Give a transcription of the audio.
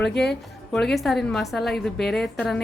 ಹೋಳಿಗೆ ಸಾರಿನ ಮಸಾಲ ಇದು ಬೇರೆ ಥರನೇ.